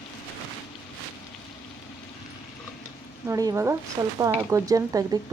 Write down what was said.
ನೋಡಿ, ಇವಾಗ ಸ್ವಲ್ಪ ಗೊಜ್ಜನ್ನು ತೆಗೆದಿಟ್ಬಿಟ್ಟು.